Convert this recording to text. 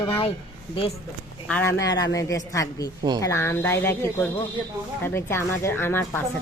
ভাই বেশ আরামে আরামে বেশ থাকবি, তাহলে আমরাই বা কি করবো? তা বলছে আমার পাশে।